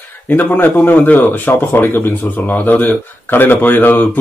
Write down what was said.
இந்த பொண்ணு எப்பவுமே வந்து ஷாப்பஹாலிக் அப்படின்னு சொல்லி சொல்லலாம். அதாவது கடையில போய் ஏதாவது ஒரு